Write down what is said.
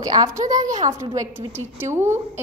Okay, after that you have to do activity 2.